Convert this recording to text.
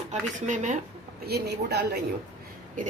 अब इसमें मैं ये नींबू डाल रही हूँ। ये।